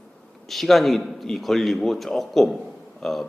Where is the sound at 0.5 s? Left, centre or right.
Centre.